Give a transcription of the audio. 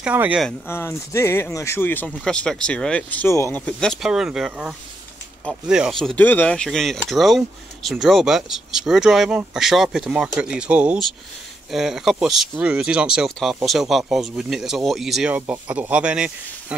Cam again, and today I'm going to show you something Chris Fixie, right? So I'm going to put this power inverter up there. So to do this, you're going to need a drill, some drill bits, a screwdriver, a Sharpie to mark out these holes, a couple of screws. These aren't self-tappers. Self-tappers would make this a lot easier, but I don't have any. And a